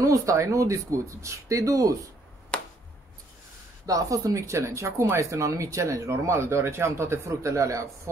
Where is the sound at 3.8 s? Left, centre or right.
Right.